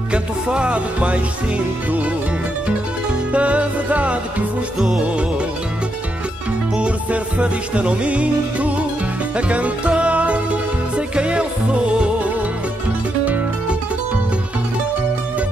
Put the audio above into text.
Canto o fado que mais sinto, a verdade que vos dou. Por ser fadista não minto, a cantar sei quem eu sou.